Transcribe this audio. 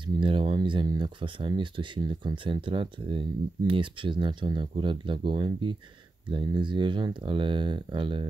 Z minerałami, z aminokwasami. Jest to silny koncentrat. Nie jest przeznaczony akurat dla gołębi, dla innych zwierząt, ale